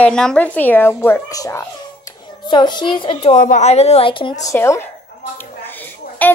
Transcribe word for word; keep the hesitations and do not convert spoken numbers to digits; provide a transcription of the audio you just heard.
Number zero workshop. So he's adorable. I really like him too. And